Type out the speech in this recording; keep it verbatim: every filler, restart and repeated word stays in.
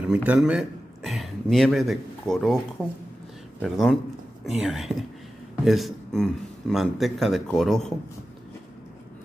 Permítanme, nieve de corojo, perdón, nieve, es mm, manteca de corojo.